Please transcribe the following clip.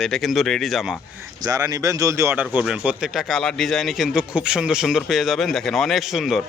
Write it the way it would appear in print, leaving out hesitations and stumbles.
এটা কিন্তু রেডি জামা, যারা নেবেন জলদি অর্ডার করবেন। প্রত্যেকটা কালার ডিজাইনই কিন্তু খুব সুন্দর সুন্দর পেয়ে যাবেন। দেখেন অনেক সুন্দর।